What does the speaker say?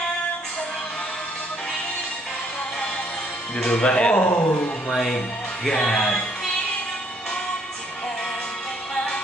Dirubah ya. Oh my God.